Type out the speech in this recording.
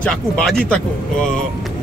चाकूबाजी तक।